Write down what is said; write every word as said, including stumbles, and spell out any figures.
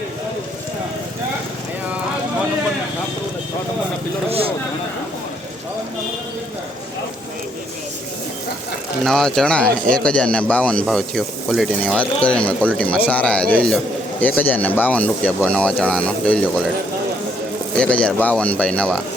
નવા ચણા એક હજાર ને બાવન ભાવ થયો. ક્વોલિટીની વાત કરીએ, મેં ક્વોલિટીમાં સારા છે, જોઈ લો. એક હજાર ને બાવન રૂપિયા ભાવ નવા ચણાનો, જોઈ લો ક્વોલિટી. એક હજાર બાવન ભાઈ નવા.